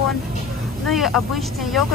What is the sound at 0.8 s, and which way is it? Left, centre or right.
Speech, centre.